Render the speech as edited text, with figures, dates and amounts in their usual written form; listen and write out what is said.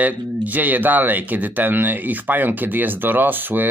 Dzieje dalej, kiedy ten ich pająk, kiedy jest dorosły,